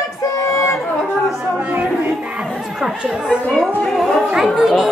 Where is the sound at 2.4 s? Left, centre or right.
Centre.